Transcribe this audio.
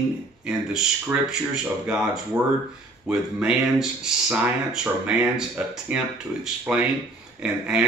In the scriptures of God's Word with man's science or man's attempt to explain and